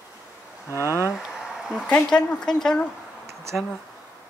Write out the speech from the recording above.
어? 괜찮아, 괜찮아. 괜찮아.